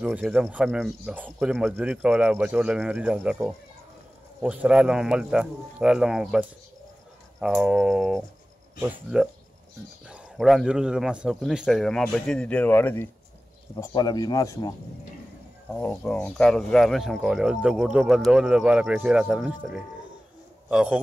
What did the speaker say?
اوسېدم، ښه مې ښکلې مزدوري کوله، بچو له مې رزق ګټو. اوس رالم ملته رالم بس، او اوس وړاندې وروسته زما څوک نشته دی، زما بچي دي ډېر واړه دي، چې په خپله بیمار شوم او کار روزګار نشم کولی. اوس د ګردو بدلولو لپاره پیسې را سره نشته دی. خو.